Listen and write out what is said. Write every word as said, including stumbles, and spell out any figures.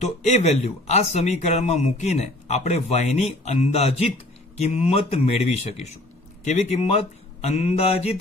તો એ વેલ્યુ આ સમીકરણમાં મૂકીને આપણે વાયની અંદાજિત કિંમત મેળવી શકીશું. કેવી કિંમત? અંદાજિત.